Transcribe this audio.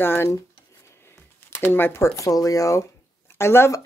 Done in my portfolio. I love